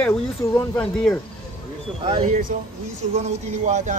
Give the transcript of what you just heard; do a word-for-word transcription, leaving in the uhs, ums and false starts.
We used to run from there. All here, so we used to run out in the water.